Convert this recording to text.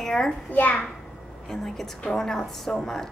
Hair. Yeah. And like it's grown out so much.